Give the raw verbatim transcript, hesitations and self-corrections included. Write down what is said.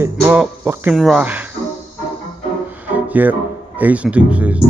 Motherfucking raw. Yep, ace and deuces.